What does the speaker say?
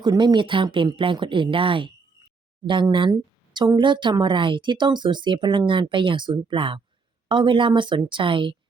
คุณไม่มีทางเปลี่ยนแปลงคนอื่นได้ ดังนั้นจงเลิกทำอะไรที่ต้องสูญเสียพลังงานไปอย่างสูญเปล่า เอาเวลามาสนใจ